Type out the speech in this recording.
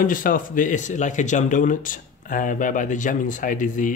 Yourself, it's like a jam donut, whereby the jam inside is the